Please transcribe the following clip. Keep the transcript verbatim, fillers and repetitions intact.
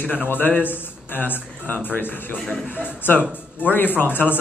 You don't know what that is, ask um, Tracy, she'll tell you. So, where are you from? Tell us.